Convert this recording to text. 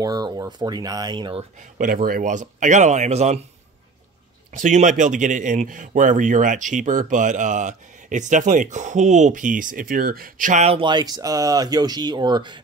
Or 49 or whatever it was. I got it on Amazon, so you might be able to get it in wherever you're at cheaper, but it's definitely a cool piece. If your child likes Yoshi, or